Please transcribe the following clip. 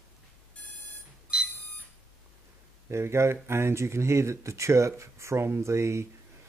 There we go, and you can hear the chirp from the